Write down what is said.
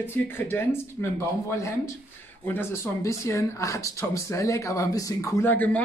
Jetzt hier kredenzt mit dem Baumwollhemd. Und das ist so ein bisschen Art Tom Selleck, aber ein bisschen cooler gemacht.